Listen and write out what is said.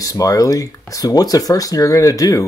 Smiley. So what's the first thing you're gonna do?